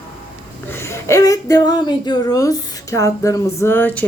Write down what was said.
Evet, devam ediyoruz. Kağıtlarımızı